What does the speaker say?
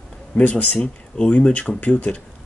Mesmo assim, o Image Computer.